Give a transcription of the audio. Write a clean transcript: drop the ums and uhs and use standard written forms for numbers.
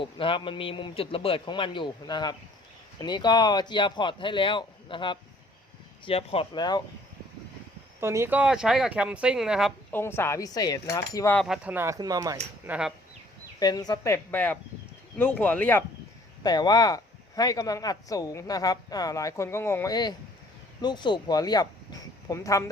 นะครับ มันมีมุมจุดระเบิดของมันอยู่นะครับ อันนี้ก็เจีย port ให้แล้วนะครับ เจีย port แล้ว ตัวนี้ก็ใช้กับแคมซิ่งนะครับ องศาพิเศษนะครับที่ว่าพัฒนาขึ้นมาใหม่นะครับ เป็น step แบบลูกหัวเรียบ แต่ว่าให้กำลังอัดสูงนะครับหลายคนก็งงว่าเอ๊ะลูกสูบหัวเรียบ ผมทำ